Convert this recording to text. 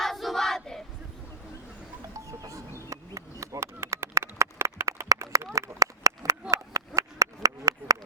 Газувати!